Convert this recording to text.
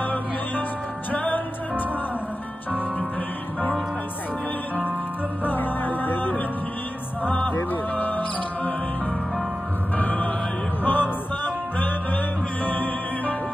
His gentle touch, if they'd only seen the love in his eyes. I hope someday they will.